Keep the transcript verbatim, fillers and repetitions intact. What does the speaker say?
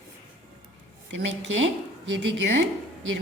Demek ki yedi gün.